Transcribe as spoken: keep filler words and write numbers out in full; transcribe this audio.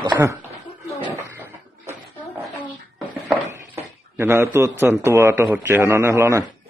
Giờ nó tôi chân tua cho hỗ trợ nó nó lo nè.